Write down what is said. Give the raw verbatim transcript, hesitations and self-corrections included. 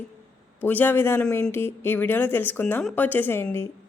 పూజా విధానం ఏంటి, ఈ వీడియోలో తెలుసుకుందాం. వచ్చేసేయండి.